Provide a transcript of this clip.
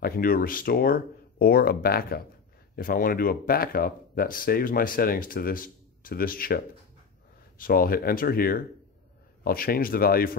I can do a restore or a backup. If I want to do a backup, that saves my settings to this chip. So I'll hit enter here. I'll change the value from